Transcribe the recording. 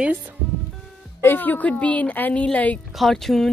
If you could be in any like cartoon.